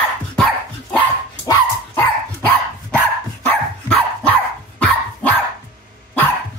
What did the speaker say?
(no speech)